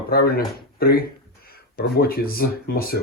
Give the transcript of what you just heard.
Правильно при роботі з масивом.